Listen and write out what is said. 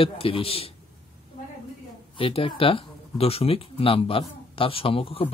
33, এটা একটা দশমিক নাম্বার, তার সমকক্ষ।